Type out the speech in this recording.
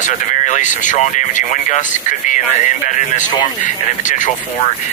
So at the very least, some strong damaging wind gusts could be embedded in this storm, and the potential for